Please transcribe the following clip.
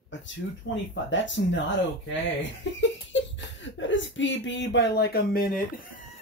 A 2:25. That's not okay. That is PB by like a minute.